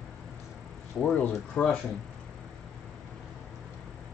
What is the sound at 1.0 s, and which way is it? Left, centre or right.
Speech, centre.